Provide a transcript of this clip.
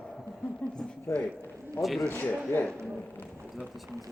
Hej, odwróć się, jedź. 2000.